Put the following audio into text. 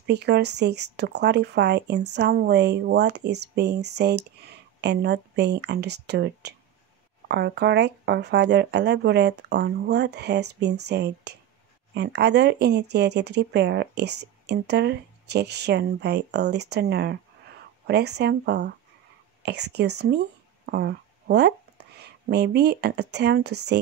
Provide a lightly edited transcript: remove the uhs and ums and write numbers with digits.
Speaker seeks to clarify in some way what is being said and not being understood, or correct or further elaborate on what has been said. And other initiated repair is interjection by a listener. For example, "Excuse me?" or "What?" May be an attempt to seek